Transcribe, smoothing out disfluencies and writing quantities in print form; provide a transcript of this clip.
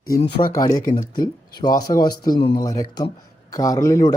infra cardiac ഇനത്തിൽ ശ്വാസകോശത്തിൽ നിന്നുള്ള രക്തം കരളിലൂടെ